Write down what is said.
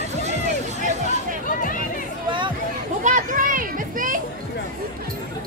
Who got three? Miss B?